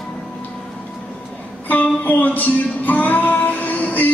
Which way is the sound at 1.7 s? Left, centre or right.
Left.